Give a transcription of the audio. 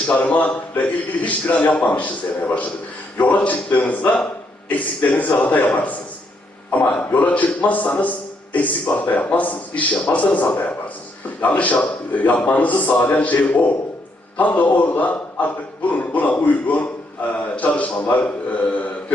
Çıkarma ile ilgili hiç plan yapmamışız demeye başladık. Yola çıktığınızda eksiklerinizi hata yaparsınız. Ama yola çıkmazsanız eksik ve hata yapmazsınız. İş yaparsanız hata yaparsınız. Yanlış yapmanızı sağlayan şey o. Tam da orada artık buna uygun çalışmalar.